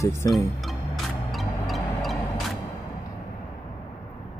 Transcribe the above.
16.